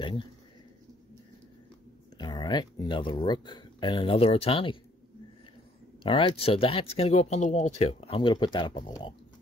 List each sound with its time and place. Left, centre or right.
2.1 s speech: centre
6.0 s speech: left